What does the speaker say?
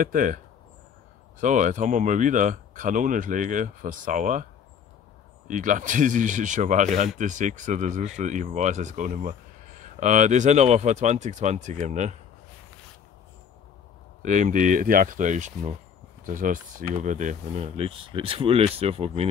Leute, so, jetzt haben wir mal wieder Kanonenschläge von Sauer. Ich glaube, das ist schon Variante 6 oder so, ich weiß es gar nicht mehr. Die sind aber von 2020 eben, ne? Eben die aktuellsten noch. Das heißt, ich habe ja die, ne, letztes Jahr von.